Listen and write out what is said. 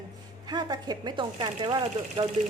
ถ้าตะเข็บไม่ตรงกันแปลว่าเราดึง